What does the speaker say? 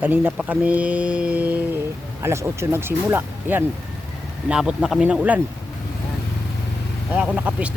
Kanina pa kami alas 8 nagsimula. Yan. Inabot na kami ng ulan. Yan. Kaya ako nakapisto.